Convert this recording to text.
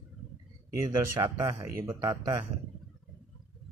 ये दर्शाता है, ये बताता है।